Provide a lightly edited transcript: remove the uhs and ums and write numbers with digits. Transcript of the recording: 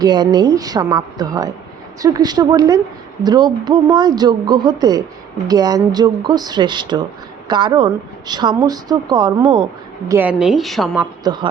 জ্ঞানেই সমাপ্ত হয়। শ্রীকৃষ্ণ বললেন, দ্রব্যময় যজ্ঞ হতে জ্ঞানযজ্ঞ শ্রেষ্ঠ, কারণ সমস্ত কর্ম জ্ঞানেই সমাপ্ত হয়।